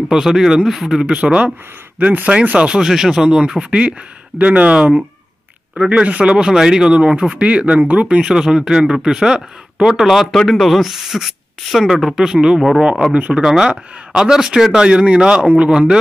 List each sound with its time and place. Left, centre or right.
0.1 s speech: centre
2.0 s speech: right
2.6 s speech: right
2.9 s speech: centre
3.3 s speech: right
4.4 s speech: right
5.9 s speech: right
7.0 s speech: right
8.2 s speech: centre
10.3 s speech: centre
10.8 s speech: centre
12.5 s speech: centre
13.1 s speech: right
13.4 s speech: centre; by 15.7 s right